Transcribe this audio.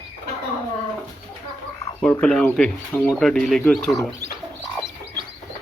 കുഴപ്പമില്ല, നമുക്ക് അങ്ങോട്ട് അടിയിലേക്ക് വെച്ച് കൊടുക്കാം.